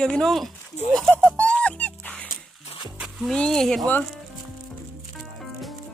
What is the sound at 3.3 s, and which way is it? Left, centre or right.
Speech, centre.